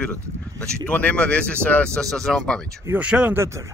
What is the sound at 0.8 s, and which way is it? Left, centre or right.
Speech, left.